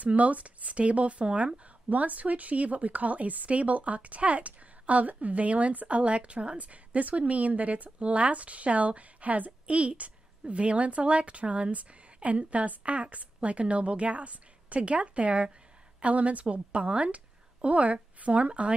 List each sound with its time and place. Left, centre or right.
0.0 s speech: right
1.9 s a woman's voice: right